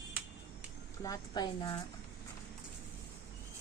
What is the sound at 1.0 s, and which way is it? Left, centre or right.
Speech, centre.